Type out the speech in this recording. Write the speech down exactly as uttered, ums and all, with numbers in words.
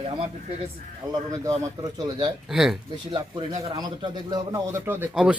আমার প্যাকেজ আল্লাহর রহমে দেওয়া মাত্র চলে যায়। হ্যাঁ। বেশি লাভ করি না, কারণ আমাদেরটা দেখলে হবে না, ওদেরটাও দেখতে হবে। অবশ্যই।